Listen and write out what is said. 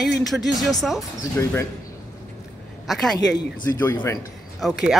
You introduce yourself? Zijo Event. I can't hear you. Zijo Event. Okay.